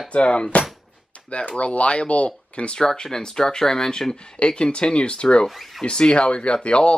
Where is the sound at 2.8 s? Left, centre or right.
Centre.